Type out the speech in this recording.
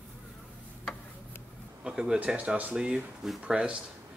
Okay, we attached our sleeve, we pressed.